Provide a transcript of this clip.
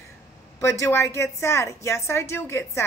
But do I get sad? Yes, I do get sad.